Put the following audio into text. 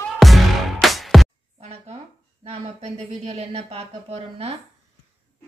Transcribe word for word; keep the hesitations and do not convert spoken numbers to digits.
வணக்கம். நாம் இப்போ இந்த வீடியோவில் என்ன பார்க்க போகிறோம்னா,